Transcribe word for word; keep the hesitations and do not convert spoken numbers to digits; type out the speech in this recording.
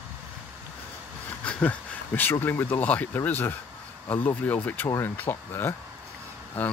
We're struggling with the light. There is a, a lovely old Victorian clock there.